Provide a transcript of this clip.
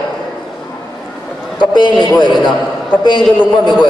Kapengmei guay rui na, kapeng tu lung bammei guay.